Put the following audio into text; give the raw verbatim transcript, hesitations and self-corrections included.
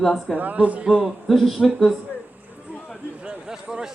Ласка, бо, бо дуже швидко.